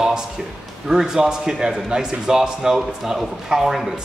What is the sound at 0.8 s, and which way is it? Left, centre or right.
Speech, centre.